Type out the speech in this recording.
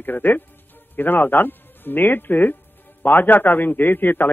இருக்கிறது. இதனால்தான் நேற்று பாஜகவின் தேசிய தலைவர்.